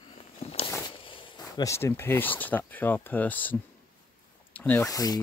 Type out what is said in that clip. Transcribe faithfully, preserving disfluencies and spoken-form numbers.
Rest in peace to that poor person. And I hope he